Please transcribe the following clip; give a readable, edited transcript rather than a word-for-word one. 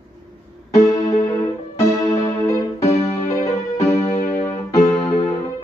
(no speech)